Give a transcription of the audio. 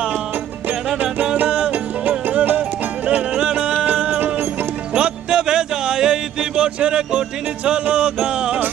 রক্তে ভেজা এই দিবসের কঠিন স্লোগান।